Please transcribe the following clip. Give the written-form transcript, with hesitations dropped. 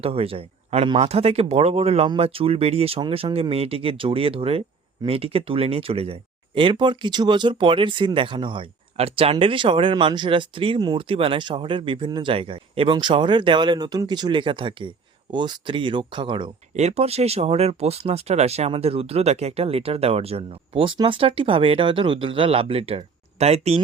হয়ে যায় আর মাথা থেকে বড় বড় লম্বা চুল বেরিয়ে সঙ্গে সঙ্গে মেয়েটিকে জড়িয়ে ধরে মেয়েটিকে তুলে নিয়ে চলে যায়। এরপর কিছু বছর পরের সিন দেখানো হয় আর চান্ডেরি শহরের মানুষেরা স্ত্রীর মূর্তি বানায় শহরের বিভিন্ন জায়গায় এবং শহরের দেওয়ালে নতুন কিছু লেখা থাকে, ও স্ত্রী রক্ষা করো। এরপর সেই শহরের পোস্টমাস্টার আসে আমাদের রুদ্রদাকে একটা লেটার দেওয়ার জন্য। পোস্টমাস্টারটি ভাবে এটা হয়তো রুদ্রদা লাভ লেটার, তাই তিনি।